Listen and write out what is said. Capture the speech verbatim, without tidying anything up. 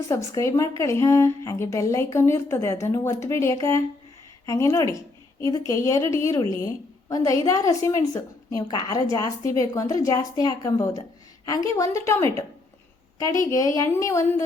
Subscribe ಮಾಡ್ಕೊಳ್ಳಿ. ಹಾಂ, ಹಾಗೆ ಬೆಲ್ ಐಕನ್ ಇರ್ತದೆ, ಅದನ್ನು ಒತ್ತಬೇಡಿ ಯಾಕ. ಹಾಗೆ ನೋಡಿ, ಇದಕ್ಕೆ ಎರಡು ಈರುಳ್ಳಿ, ಒಂದು ಐದಾರು ಹಸಿಮೆಣಸು, ನೀವು ಖಾರ ಜಾಸ್ತಿ ಬೇಕು ಅಂದರೆ ಜಾಸ್ತಿ ಹಾಕೊಬೋದು. ಹಾಗೆ ಒಂದು ಟೊಮೆಟೊ, ಕಡೆಗೆ ಎಣ್ಣೆ ಒಂದು.